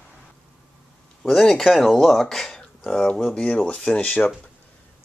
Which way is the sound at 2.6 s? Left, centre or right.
Left.